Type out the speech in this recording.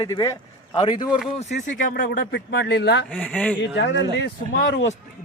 ಇದೀವಿ. ಅವ್ರು ಇದುವರೆಗೂ CC camera ಕೂಡ ಫಿಟ್ ಮಾಡ್ಲಿಲ್ಲ. ಈ ಜಾಗದಲ್ಲಿ ಸುಮಾರು ವಸ್ತು.